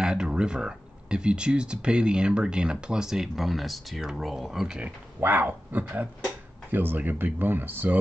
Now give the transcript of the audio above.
River. If you choose to pay the amber, gain a +8 bonus to your roll. Okay. Wow. That feels like a big bonus. So